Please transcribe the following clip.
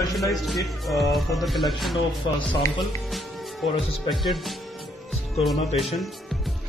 Specialized kit for the collection of sample for a suspected corona patient.